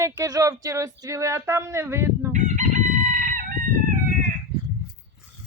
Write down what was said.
Які жовті розцвіли, а там не видно.